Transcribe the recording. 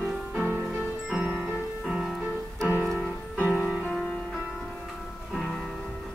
(no speech)